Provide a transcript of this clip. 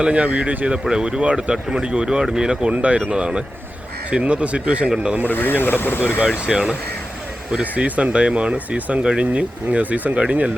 ഞാൻ വീഡിയോ ചെയ്തപ്പോഴേ ഒരുപാട് തട്ടുമടിക്ക് ഒരുപാട് മീനൊക്കെ ഉണ്ടായിരുന്നതാണ്. പക്ഷെ ഇന്നത്തെ സിറ്റുവേഷൻ കണ്ടോ, നമ്മുടെ വിഴിഞ്ഞം കടപ്പുറത്ത് ഒരു കാഴ്ചയാണ്. ഒരു സീസൺ ടൈമാണ്. സീസൺ കഴിഞ്ഞല്ല.